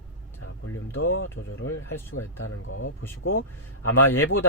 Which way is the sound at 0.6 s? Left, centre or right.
Left.